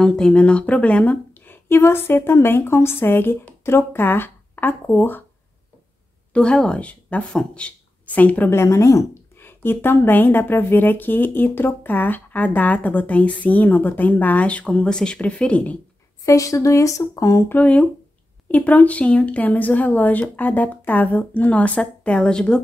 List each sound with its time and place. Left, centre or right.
0.0 s speech: centre; by 5.2 s left
6.3 s speech: centre
8.5 s speech: left
9.4 s speech: left
16.3 s speech: left
17.5 s speech: left